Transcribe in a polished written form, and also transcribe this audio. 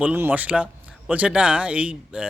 বলুন মশলা। বলছে না, এই।